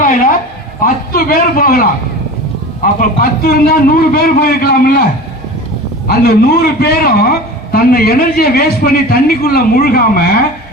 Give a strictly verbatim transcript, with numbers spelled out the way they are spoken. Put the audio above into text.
பத்து பேர் போகலாம். அப்ப பத்து இருந்தா நூறு பேர் போயிருக்கலாம்ல. அந்த நூறு பேரும் தன்னை எனர்ஜியை வேஸ்ட் பண்ணி தண்ணிக்குள்ள முழுகாம.